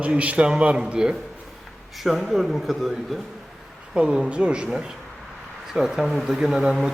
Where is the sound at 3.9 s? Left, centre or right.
Centre.